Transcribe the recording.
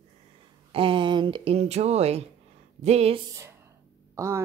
And enjoy this.